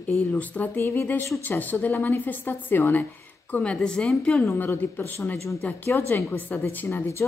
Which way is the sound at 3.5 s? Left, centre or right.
Centre.